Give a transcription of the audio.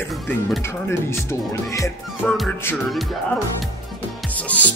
Everything, maternity store, they had furniture, they got. It's a